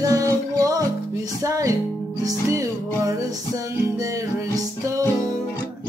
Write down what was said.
I walk beside the still water Sunday restore.